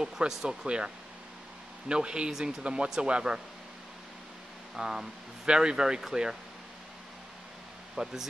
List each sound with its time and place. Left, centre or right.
0.3 s speech: centre
4.7 s speech: centre
7.9 s speech: centre